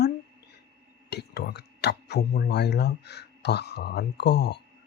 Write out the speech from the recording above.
น เด็กน้อยก็จับพวงมาลัยแล้ว ทหารก็